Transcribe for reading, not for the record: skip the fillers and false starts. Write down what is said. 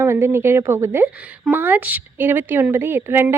வந்து நிகழப்போகுது. மார்ச் 29,